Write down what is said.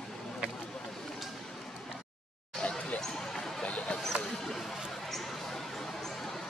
អាចធ្លាក់តែយកអាចទៅ។